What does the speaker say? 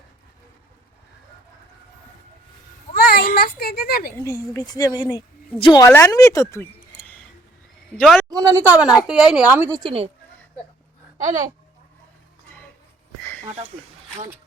এই মাছটা এতে দেবে? নে, বেঁচে যাবে, নে। জল আনবি তো তুই, জল। কোনো নিতে হবে না, তুই এই নে, আমি দিচ্ছি, নে, এই নে।